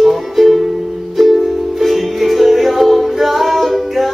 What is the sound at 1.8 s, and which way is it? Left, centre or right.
Music, centre.